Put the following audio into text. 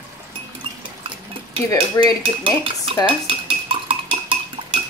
Give it a really good mix first.